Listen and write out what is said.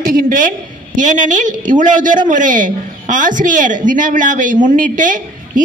வாழ்த்துகின்றேன். ஏனெனில் இவ்வளவு தூரம் ஒரு ஆசிரியர் தின விழாவை முன்னிட்டு.